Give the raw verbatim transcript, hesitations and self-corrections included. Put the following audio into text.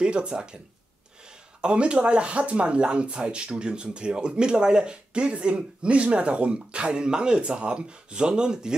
später zu erkennen. Aber mittlerweile hat man Langzeitstudien zum Thema und mittlerweile geht es eben nicht mehr darum, keinen Mangel zu haben, sondern die